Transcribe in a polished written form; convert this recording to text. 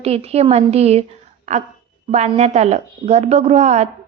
हे मंदिर बांधण्यात आलं. गर्भगृहात.